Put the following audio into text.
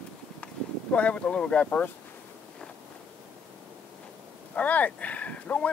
Go ahead with the little guy first. All right, little.